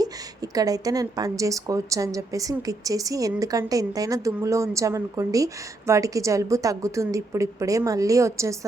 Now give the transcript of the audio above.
ఇక్కడైతే నేను పని చేసుకోవచ్చు అని చెప్పేసి ఇంక ఇచ్చేసి, ఎందుకంటే ఎంతైనా దుమ్ములో ఉంచామనుకోండి వాటికి జలుబు తగ్గుతుంది, ఇప్పుడిప్పుడే మళ్ళీ వచ్చేస్తుంది.